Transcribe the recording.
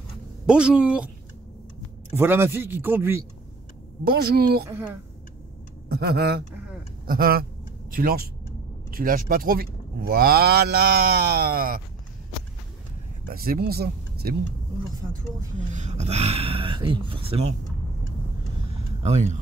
Bonjour. Voilà ma fille qui conduit. Bonjour. Tu lances, tu lâches pas trop vite. Voilà. Bah c'est bon ça, c'est bon. On refait un tour au final. Ah bah oui, forcément. Ah oui.